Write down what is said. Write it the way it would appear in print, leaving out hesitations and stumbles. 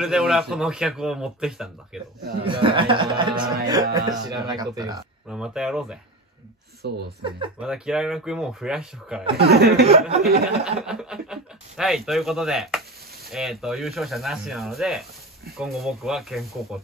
れで俺はこの企画を持ってきたんだけど。知らないな。知らないこと言う。まあ、またやろうぜ。そうですね。また嫌いな食い物増やしとくからね。はい、ということで、優勝者なしなので、今後僕は肩甲骨。